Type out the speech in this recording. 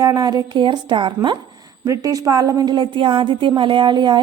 ആര്? Keir Starmer. British പാർലമെന്റിലെത്തിയ ആദ്യത്തെ മലയാളിയായ